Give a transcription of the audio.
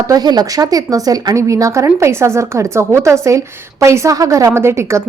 हे लक्षात येत नसेल आणि विनाकारण पैसा जर खर्च होत असेल, पैसा हा घरामध्ये टिकत.